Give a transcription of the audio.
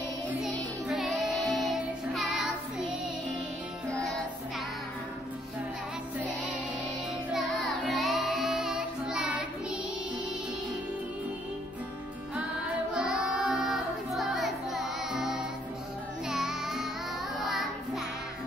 Amazing grace, how sweet the sound that saved a wretch like me. I once was lost, now I'm found.